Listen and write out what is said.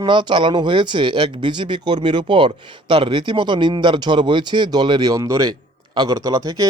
চালানো হয়েছে এক বিজেপি কর্মীর উপর, তার রীতিমতো নিন্দার ঝড় বইছে দলেরই অন্দরে। আগরতলা থেকে।